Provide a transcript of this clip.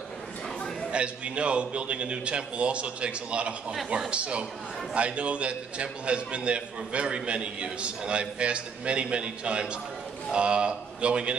As we know, building a new temple also takes a lot of hard work. So I know that the temple has been there for very many years, and I've passed it many, many times, going in.